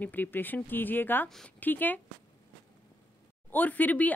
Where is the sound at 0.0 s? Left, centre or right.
Left.